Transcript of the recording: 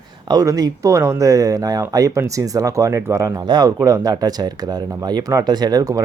அவர் வந்து இப்போ நான் ஐயப்பன் சீன்ஸ் எல்லாம் கோஆர்டினேட் வரனால அவர் கூட வந்து அட்டாச் ஆயிருக்கிறாரு. நம்ம ஐயப்பனும் அட்டாச் ஆகிட்டார், குமரன்.